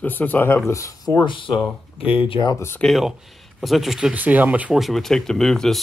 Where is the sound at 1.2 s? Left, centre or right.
Left.